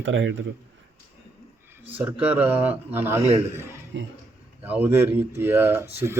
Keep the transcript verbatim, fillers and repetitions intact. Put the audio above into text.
ಥರ ಹೇಳಿದ್ರು. ಸರ್ಕಾರ, ನಾನು ಆಗಲೇ ಹೇಳಿದೆ, ಯಾವುದೇ ರೀತಿಯ ಸಿದ್ಧ.